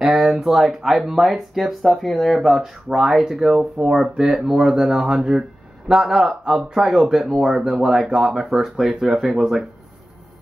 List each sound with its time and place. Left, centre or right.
0.0 s speech: centre